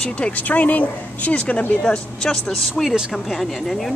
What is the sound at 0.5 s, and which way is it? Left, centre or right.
Speech, left.